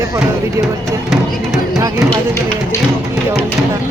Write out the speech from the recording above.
Photo video করছে, ঢাকির পাশে চলে গেছে, কি অবস্থা।